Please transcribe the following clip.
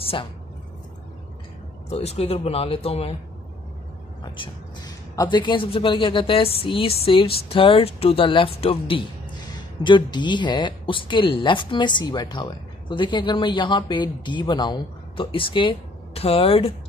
7। तो इसको इधर बना लेता हूँ मैं। अच्छा, अब देखें सबसे पहले क्या कहता है, C sits third to the left of D। जो D है उसके लेफ्ट में C बैठा हुआ है। तो देखिए अगर मैं यहाँ पे D बनाऊं तो इसके थर्ड